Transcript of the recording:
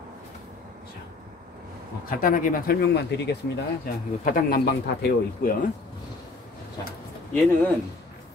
자, 간단하게만 설명만 드리겠습니다. 자, 바닥 난방 다 되어 있고요. 자, 얘는